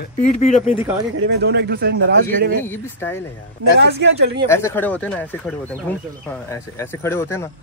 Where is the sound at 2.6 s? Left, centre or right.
Centre.